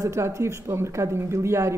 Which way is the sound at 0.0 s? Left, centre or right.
Right.